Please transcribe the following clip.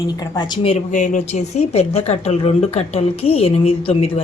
నేను ఇక్కడ పచ్చిమిరపకాయలు వచ్చేసి పెద్ద కట్టలు 2 కట్టలకి 8-9.